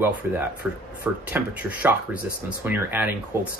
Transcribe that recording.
Well for that, for temperature shock resistance when you're adding cold.